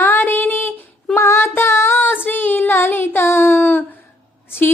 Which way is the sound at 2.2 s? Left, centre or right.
Left.